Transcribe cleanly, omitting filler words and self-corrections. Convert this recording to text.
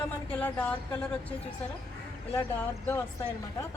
మనకి ఇలా dark colour వచ్చే చూసారా, ఇలా డార్క్గా వస్తాయన్నమాట.